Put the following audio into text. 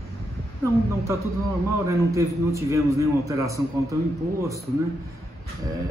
Não está tudo normal, né? Não tivemos nenhuma alteração quanto ao imposto, né?